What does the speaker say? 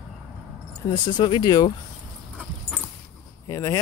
And this is what we do. And I